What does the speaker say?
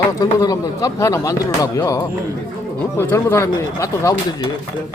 젊은 사람들 카페 하나 만들으라고요. 응? 그 젊은 사람이 놔둬 나오면 되지.